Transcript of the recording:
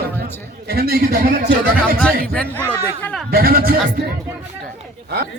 হয়েছে। এখান থেকে কি দেখা যাচ্ছে? দেখা আমরা যাচ্ছে? ইভেন্টগুলো দেখি। দেখা যাচ্ছে? আজকের।